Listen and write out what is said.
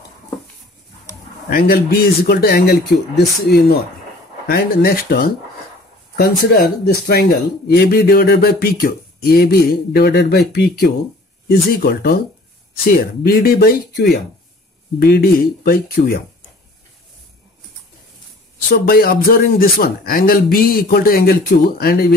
Angle B is equal to angle Q, this you know. And next, consider this triangle AB divided by PQ. AB divided by PQ is equal to, see here, BD by QM. BD by QM. So by observing this one, angle B equal to angle Q, and we